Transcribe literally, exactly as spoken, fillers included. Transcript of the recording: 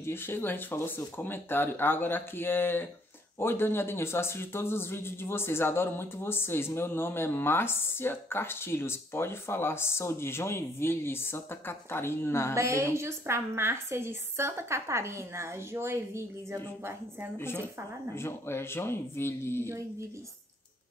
Dia chegou, a gente falou seu comentário. Agora aqui é... Oi, Dani Adenilson, eu assisto todos os vídeos de vocês, adoro muito vocês. Meu nome é Márcia Castilhos, pode falar, sou de Joinville, Santa Catarina. Beijos pra Márcia de Santa Catarina, Joinville, eu não, eu não consigo jo, falar não. Jo, é Joinville. Joinville.